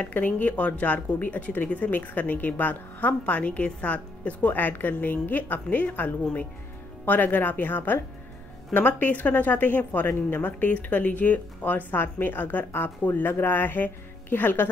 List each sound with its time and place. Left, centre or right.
0.0 s speech: left